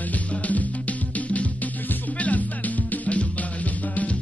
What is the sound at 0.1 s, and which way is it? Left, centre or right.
Music, left.